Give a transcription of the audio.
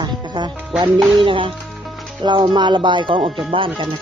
นะคะ วันนี้นะคะ เรามาระบายของออกจากบ้านกันนะคะ